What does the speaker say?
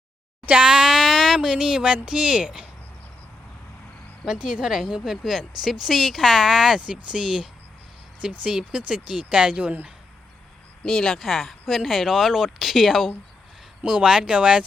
จ้า มื้อนี้วันที่เท่าไหร่เพื่อนๆ 14 ค่ะ 14 พฤศจิกายน นี่แหละค่ะ เพิ่นให้รอรถเกี่ยว มื้อวานก็ว่า